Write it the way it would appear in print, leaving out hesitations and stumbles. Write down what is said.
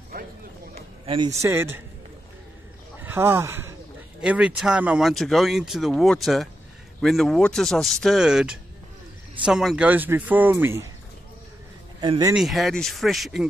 And he said, every time I want to go into the water, when the waters are stirred, someone goes before me. And then he had his fresh